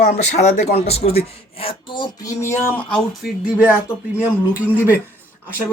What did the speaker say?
আমরা সাদাতে কন্ট্রাস্ট করছি। এত প্রিমিয়াম আউটফিট দিবে, এত প্রিমিয়াম লুকিং দিবে, আশা।